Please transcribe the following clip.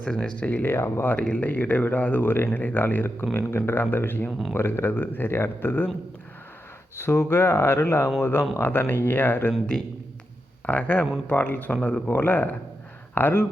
நிஷ்டையிலே அவ்வாறு இல்லை, இடைவிடாது ஒரே நிலைதான் இருக்கும் என்கின்ற அந்த விஷயம் வருகிறது. சரி, அடுத்தது சுக அருள் அமுதம் அதனையே அருந்தி. ஆக முன்பாடல் சொன்னது போல அருள்.